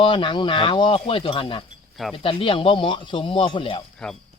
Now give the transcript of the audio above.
หนังหนาบ่ ควายตัวหั่นน่ะ ครับ เป็นตาเลี้ยงบ่ เหมาะสมบ่พุ้นแหล้ว ครับ